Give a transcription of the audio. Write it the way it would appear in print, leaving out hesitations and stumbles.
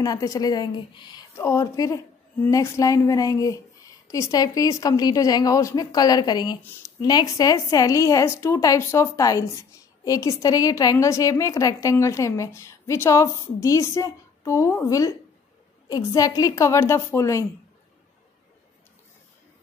बनाते चले जाएंगे तो और फिर नेक्स्ट लाइन बनाएंगे, तो इस टाइप के इस कंप्लीट हो जाएगा और उसमें कलर करेंगे। नेक्स्ट है Sally has two types of tiles, एक इस तरह की ट्रायंगल शेप में, एक रेक्टेंगल शेप में। Which of these two will exactly cover the following?